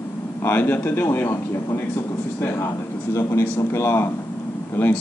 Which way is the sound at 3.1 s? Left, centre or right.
Left.